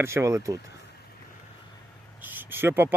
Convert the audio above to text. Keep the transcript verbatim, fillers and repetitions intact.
Тут. Що попало.